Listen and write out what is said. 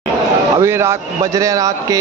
अभी रात बज रहे हैं रात के।